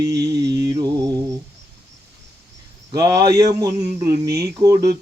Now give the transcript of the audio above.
காயமொன்று நீ.